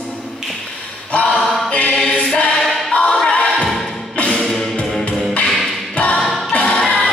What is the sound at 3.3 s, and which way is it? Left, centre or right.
Music, left.